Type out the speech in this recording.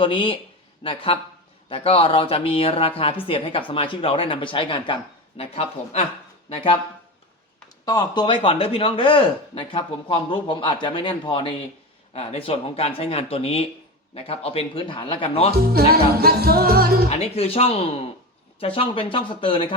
ตัวนี้นะครับ แต่ก็เราจะมีราคาพิเศษให้กับสมาชิกเราได้นำไปใช้งานกันนะครับผมอ่ะนะครับ ต้องออกตัวไว้ก่อนเด้อพี่น้องเด้อนะครับ ผมความรู้ผมอาจจะไม่แน่นพอในส่วนของการใช้งานตัวนี้นะครับ เอาเป็นพื้นฐานแล้วกันเนาะนะครับ อันนี้คือช่องจะช่องเป็นช่องสเตอร์นะครับ